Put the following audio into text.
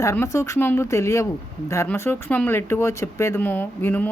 ధర్మసూక్ష్మములు తెలియవు. ధర్మసూక్ష్మములెట్టివో చెప్పెదము వినుము.